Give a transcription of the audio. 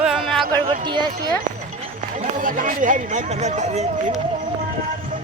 હવે અમે આગળ વધીએ છીએ.